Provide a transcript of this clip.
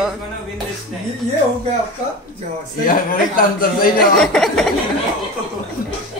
ये हो गया आपका जवाब। Yeah, correct answer, सही जवाब।